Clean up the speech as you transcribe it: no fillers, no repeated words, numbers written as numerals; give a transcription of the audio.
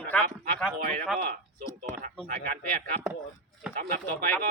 ครับ พักคอยแล้วก็ส่งต่อสายการแพทย์ครับ สำหรับต่อไปก็